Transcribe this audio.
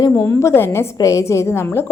മുമ്പ് തന്നെ സ്പ്രേ ചെയ്ത് നമ്മൾ